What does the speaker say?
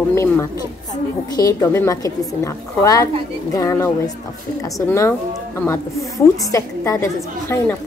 Dome Market. Okay, Dome Market is in Accra, Ghana, West Africa. So now I'm at the fruit sector. This is pineapple.